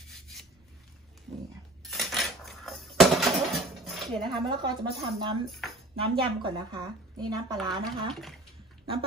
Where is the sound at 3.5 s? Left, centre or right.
Centre.